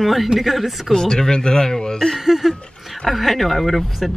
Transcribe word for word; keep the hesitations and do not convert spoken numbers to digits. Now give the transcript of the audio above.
Wanting to go to school. It's different than I was. I, I know I would have said.